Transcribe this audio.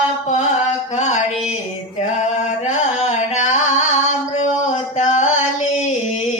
પખાડી ચરણામૃત.